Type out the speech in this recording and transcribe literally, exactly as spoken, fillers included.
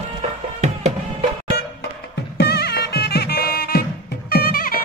(no speech)